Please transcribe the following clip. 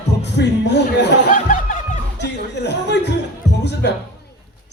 ผมฟินมากเลย จริงเหรอพี่เฉลิม ไม่คือผมรู้สึกแบบ